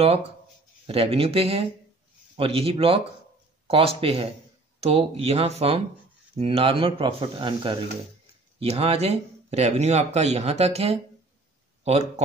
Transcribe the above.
Block revenue पे है और यही ब्लॉक कॉस्ट पे है, तो यहाँ firm normal profit earn कर रही है। यहाँ आ जाएं, रेवेन्यू आपका यहाँ तक है और।